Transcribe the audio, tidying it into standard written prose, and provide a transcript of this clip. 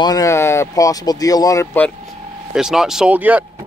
On a possible deal on it, but it's not sold yet.